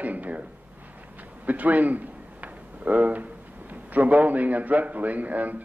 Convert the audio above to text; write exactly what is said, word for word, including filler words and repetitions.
Here between uh, tromboning and rattling and.